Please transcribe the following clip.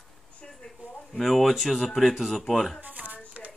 Me hočejo zapreti v zapor.